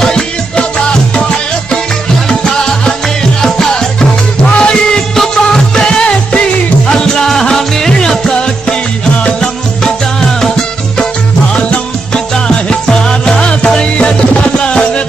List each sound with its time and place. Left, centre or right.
0.0 s music: centre
2.2 s music: centre
5.9 s music: centre
11.5 s music: centre